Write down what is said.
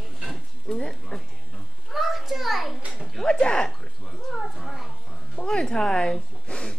Is it? Okay. What's that? More tie.